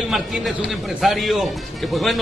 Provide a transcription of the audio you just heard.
Martínez, un empresario que pues bueno.